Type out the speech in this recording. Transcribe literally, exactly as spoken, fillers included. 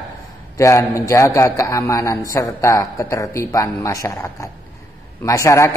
Dan menjaga keamanan serta ketertiban masyarakat. Masyarakat.